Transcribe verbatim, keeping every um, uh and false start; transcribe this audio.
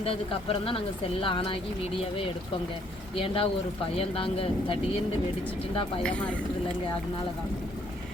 அதுக்கப்புறம் தான் நாங்கள் செல்லை ஆனாகி வீடியோவே எடுப்போங்க. ஏன்டா ஒரு பையன்தாங்க, திடீர்னு வெடிச்சிட்டுண்டா பயமாக இருக்குது இல்லைங்க, அதனால தான்.